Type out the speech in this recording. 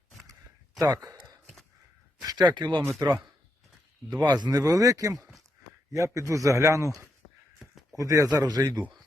Так, ще кілометра два з невеликим. Я піду загляну, куди я зараз вже йду.